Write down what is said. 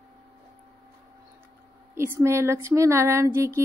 इसमें लक्ष्मी नारायण जी की।